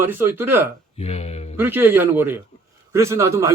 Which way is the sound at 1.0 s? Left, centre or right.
Left.